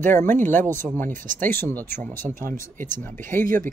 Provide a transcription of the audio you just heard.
There are many levels of manifestation of the trauma. Sometimes it's in our behavior.